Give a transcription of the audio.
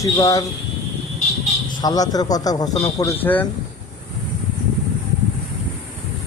এবার সালাতের কথা ঘোষণা করেছেন।